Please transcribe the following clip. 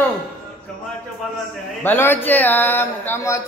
بلوچ ہے، ہاں، مقامات۔